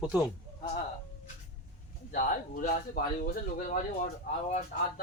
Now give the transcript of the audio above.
প্রথম। হ্যাঁ, যাই ঘুরে আসে, বাড়ি বসে লোকের বাড়ি আর আড্ডা।